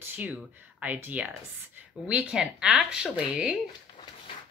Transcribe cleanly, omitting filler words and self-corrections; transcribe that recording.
Two ideas. We can actually